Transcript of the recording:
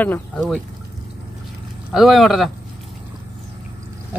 അത് പോയി, അത് പോയി മോട്ടറാ.